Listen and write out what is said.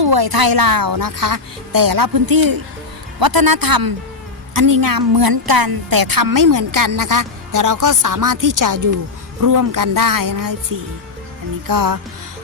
วยไทยลาวนะคะ แต่ละพื้นที่ วัฒนธรรม อันนี้งามเหมือนกัน แต่ทำไม่เหมือนกันนะคะ แต่เราก็สามารถที่จะอยู่ร่วมกันได้นะคะ FC อันนี้ก็